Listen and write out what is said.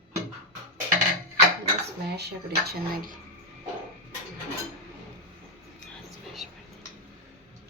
ಎಲ್ಲ ಸ್ಮ್ಯಾಶ್ ಆಗ್ಬಿಡಿ ಚೆನ್ನಾಗಿ. ಸ್ಮ್ಯಾಶ್ ಮಾಡ್ತೀನಿ.